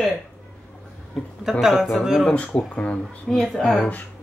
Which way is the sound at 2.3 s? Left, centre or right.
Left.